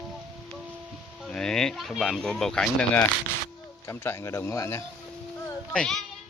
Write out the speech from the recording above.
Đấy, các bạn của Bảo Khánh đang cắm trại ngoài đồng các bạn nhé. Đây.